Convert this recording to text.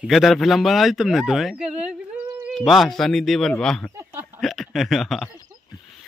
गदर film बना दी तुमने तो, हैं? गदर फिल्म। वाह सनी देओल वाह।